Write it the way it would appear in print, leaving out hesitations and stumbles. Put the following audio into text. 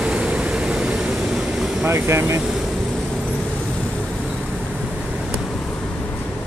Hi, Cammy.